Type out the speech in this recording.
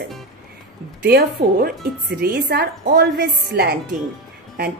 Therefore, its rays are always slanting and